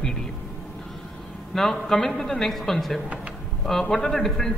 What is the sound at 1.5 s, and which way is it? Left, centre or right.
A woman's voice, centre.